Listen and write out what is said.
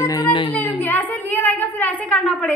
नहीं, नहीं, ले लूंगी, ऐसे लिए रहेगा फिर ऐसे करना पड़ेगा।